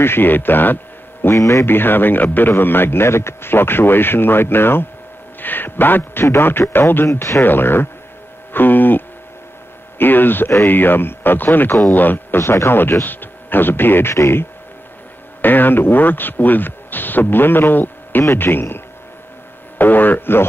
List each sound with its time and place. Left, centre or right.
0.0 s speech: left
1.3 s speech: left
1.7 s speech: left
7.1 s speech: left
7.4 s speech: left
12.4 s speech: left
15.4 s speech: left
19.8 s speech: left